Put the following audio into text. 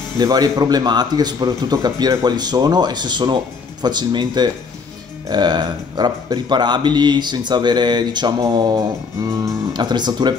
Le varie problematiche, soprattutto capire quali sono e se sono facilmente riparabili senza avere, diciamo, attrezzature.